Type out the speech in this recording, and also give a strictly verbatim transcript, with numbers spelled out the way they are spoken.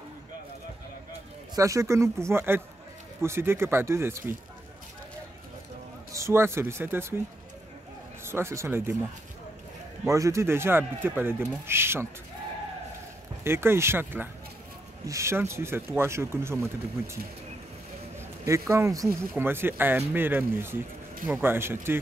Sachez que nous pouvons être possédés que par deux esprits. Soit c'est le Saint-Esprit, soit ce sont les démons. Moi, je dis des gens habités par les démons chantent. Et quand ils chantent là, ils chantent sur ces trois choses que nous sommes en train de vous dire. Et quand vous, vous commencez à aimer la musique, vous commencez à chanter.